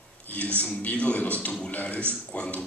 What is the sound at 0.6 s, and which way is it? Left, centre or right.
A man's voice, left.